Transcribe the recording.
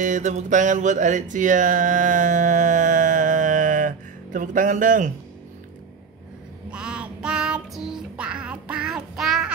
Tepuk tangan buat adik Cia. Tepuk tangan dong.